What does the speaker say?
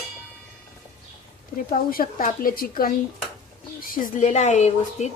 तरी पाहू शकता, आपलं चिकन शिजलेलं आहे व्यवस्थित.